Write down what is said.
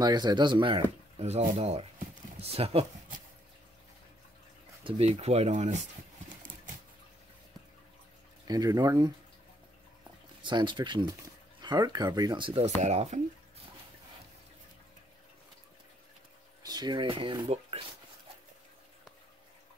Like I said, it doesn't matter. It was all a dollar. So, to be quite honest. Andrew Norton, science fiction hardcover. You don't see those that often. Machinery Handbook.